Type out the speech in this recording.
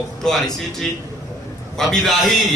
Kutoa risiti kwa bidhaa hii.